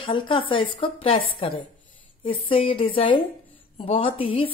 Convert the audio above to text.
हल्का सा इसको प्रेस करें, इससे ये डिजाइन बहुत ही।